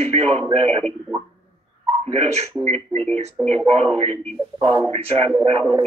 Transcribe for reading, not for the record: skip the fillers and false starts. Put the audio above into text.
Bilo gde, u Grčku ili Crnu Goru ili kao uobičajeno.